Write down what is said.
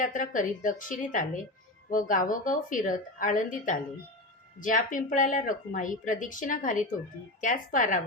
यात्रा करीत दक्षिणेत आले व गावोगाव फिरत आळंदीत आले. ज्या पिंपळाला रखुमाई प्रदक्षिणा घालीत होती त्याच पारावर.